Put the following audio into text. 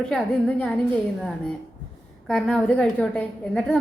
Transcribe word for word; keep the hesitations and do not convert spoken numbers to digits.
പക്ഷേ അതിന്നും ഞാനും ചെയ്യുന്നതാണ്. കാരണം അവർ കഴിച്ചോട്ടെ, എന്നിട്ട്.